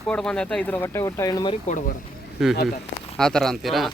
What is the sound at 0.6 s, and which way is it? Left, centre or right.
Speech, left.